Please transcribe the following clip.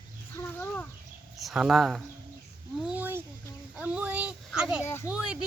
ছানা। মুই মুই আরে মুই।